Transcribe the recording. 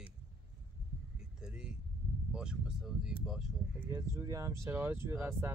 ایتری باشو بسوزی، باشو. یه جوری هم شرایط چوی.